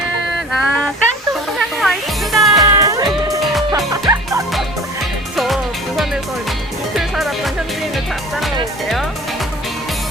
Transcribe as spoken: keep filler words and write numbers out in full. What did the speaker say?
아, 깡통시장에 와 있습니다. 저 부산에서 이틀 살았던 현지인을 다 따라가 볼게요.